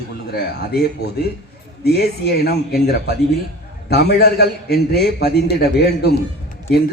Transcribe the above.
கொள்ளுகிற அதே போது தேசிய இனம் என்கிற பதிவில் தமிழர்கள் என்றே பதிந்திட வேண்டும் என்று.